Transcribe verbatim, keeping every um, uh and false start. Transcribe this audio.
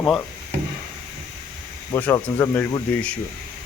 Ama boşaltınca mecbur değişiyor.